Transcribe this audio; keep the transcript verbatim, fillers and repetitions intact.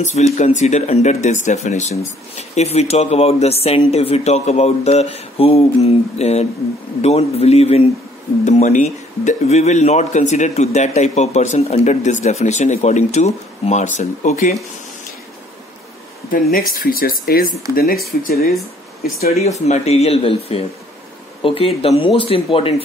Will consider under this definitions. If we talk about the saint, if we talk about the who uh, don't believe in the money, we will not consider to that type of person under this definition according to Marshall. Okay. The next features is the next feature is study of material welfare. Okay, the most important